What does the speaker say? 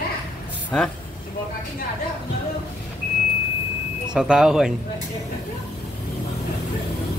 Hah? Jempol kaki nggak ada punya lu. So tahu ini.